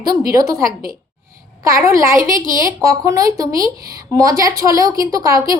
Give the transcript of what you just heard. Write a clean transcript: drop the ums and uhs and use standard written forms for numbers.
একদম বিরত থাকবে। কারো লাইভে গিয়ে কখনোই তুমি মজার ছলেও কিন্তু কাউকে।